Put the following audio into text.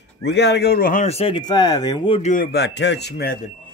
We got to go to 175, and we'll do it by touch method.